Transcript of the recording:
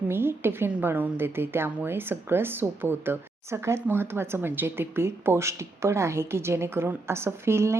मी tiffin बनवून देते, त्यामुळे सगळं सोपं होतं. सगळ्यात महत्त्वाचं म्हणजे ते पीठ पौष्टिक पण आहे की जेणेकरून असं फील नाही.